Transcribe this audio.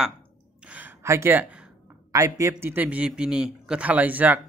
Haikhe IPFT tei BJP ni kwthalaijak.